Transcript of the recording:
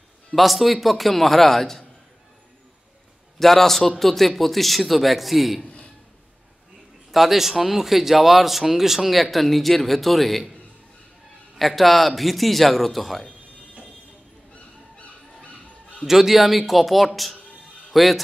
বাস্তবিক পক্ষে মহারাজ, যারা সত্যতে প্রতিষ্ঠিত ব্যক্তি, তাদের সম্মুখে যাওয়ার সঙ্গে সঙ্গে একটা নিজের ভেতরে একটা ভীতি জাগ্রত হয়। যদি আমি কপট হয়ে